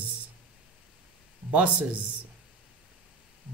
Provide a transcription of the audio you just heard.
Buses.